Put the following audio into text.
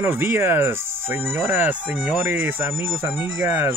Buenos días, señoras, señores, amigos, amigas.